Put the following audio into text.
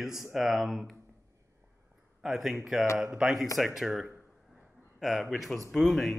I think the banking sector, which was booming.